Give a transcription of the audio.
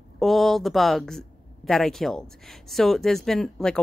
All the bugs that I killed. So there's been like a